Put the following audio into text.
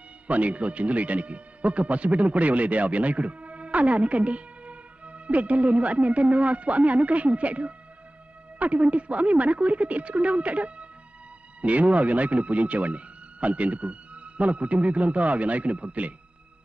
మన ఇంట్లో చిందులేయటానికి ఒక్క పసిబిడ్డను కూడా ఇవ్వలేదే ఆ వినాయకుడు. అలా అనకండి. బిడ్డలు లేని వారిని ఎంతనో ఆ స్వామి అనుగ్రహించాడు. అటువంటి స్వామి మన కోరిక తీర్చకుండా ఉంటాడా? నేను ఆ వినాయకుని పూజించేవాణ్ణి. అంతెందుకు, మన కుటుంబీకులంతా ఆ వినాయకుని భక్తులే.